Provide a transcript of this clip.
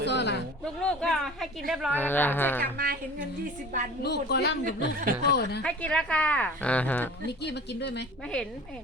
ก็ล่ะ ลูกๆก็ให้กินเรียบร้อยแล้วค่ะ กลับมาเห็นเงิน 20 บาท ลูกกอลัมกับลูกปีโป้นะ ให้กินแล้วค่ะ อ่าฮะ นิกกี้มากินด้วยไหม ไม่เห็นไม่เห็น